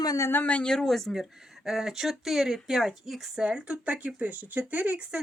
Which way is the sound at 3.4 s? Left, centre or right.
Centre.